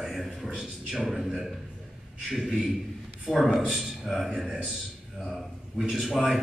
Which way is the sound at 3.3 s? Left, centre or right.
Centre.